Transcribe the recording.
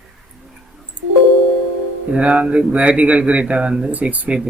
இதில் வந்து வேர்டிகல் கிரிட்டை வந்து 6 ஃபீட்.